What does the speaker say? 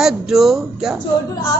Dough क्या? छोटू।